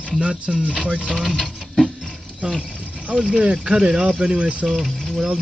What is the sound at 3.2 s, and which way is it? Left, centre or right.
Speech, right.